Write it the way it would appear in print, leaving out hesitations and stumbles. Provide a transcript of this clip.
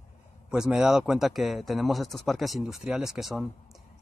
Pues me he dado cuenta que tenemos estos parques industriales que son